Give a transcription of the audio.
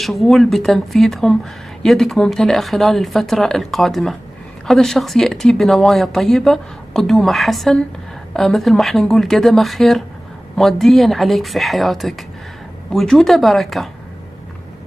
مشغول بتنفيذهم، يدك ممتلئة خلال الفترة القادمة. هذا الشخص يأتي بنوايا طيبة، قدومه حسن، مثل ما إحنا نقول قدمه خير ماديا عليك في حياتك، وجوده بركة.